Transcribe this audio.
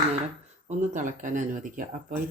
നേരം ഒന്ന് തിളക്കാൻ അനുവദിക്കുക. അപ്പോൾ ഈ